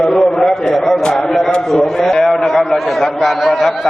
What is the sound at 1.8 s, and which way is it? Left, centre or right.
A man's voice, centre.